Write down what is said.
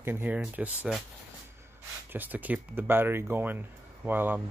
In here just to keep the battery going while I'm